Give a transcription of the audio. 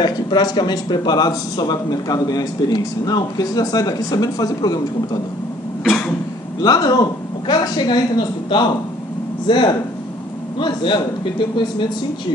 Aqui praticamente preparado, você só vai para o mercado ganhar experiência. Não, porque você já sai daqui sabendo fazer programa de computador. Lá não. O cara chega, entra no hospital, zero. Não é zero, é porque ele tem um conhecimento científico.